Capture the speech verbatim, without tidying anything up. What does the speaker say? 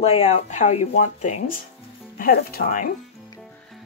Lay out how you want things ahead of time.